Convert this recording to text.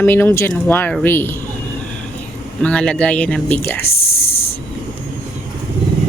Nung January. Mga lagayan ng bigas.